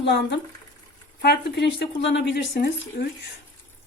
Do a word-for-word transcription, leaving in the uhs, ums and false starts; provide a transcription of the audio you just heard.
Kullandım. Farklı pirinç de kullanabilirsiniz. üç.